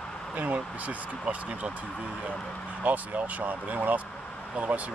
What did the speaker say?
Anyone besides watch the games on TV? Obviously Alshon, but anyone else? Otherwise,